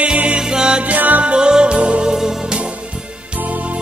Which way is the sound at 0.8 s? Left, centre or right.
Right.